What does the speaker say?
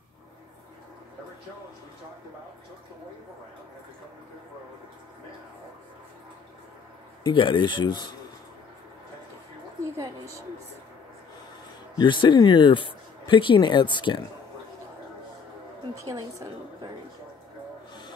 You got issues. You got issues. You're sitting here picking at skin. I'm peeling sunburn.